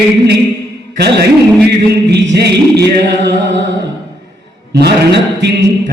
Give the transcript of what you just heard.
எண்ணி கலங்கிடும் விஜயா, மரணத்தின்.